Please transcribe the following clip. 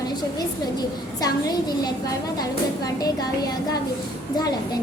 1920 रोजी सांगली जिल्ह्यात वाळवा तालुक्यात वाटेगाव या गावी झाला.